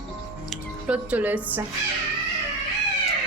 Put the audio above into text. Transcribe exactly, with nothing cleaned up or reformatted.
রোদ চলে এসছে।